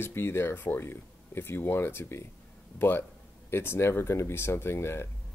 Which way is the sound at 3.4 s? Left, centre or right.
Left.